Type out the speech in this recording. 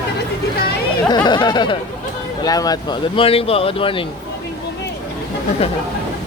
Salamat po. Good morning po. Good morning.